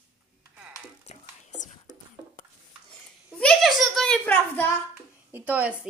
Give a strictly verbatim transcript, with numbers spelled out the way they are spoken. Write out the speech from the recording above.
Trochę jest walnięta. Wiecie, że to nieprawda! I to jest.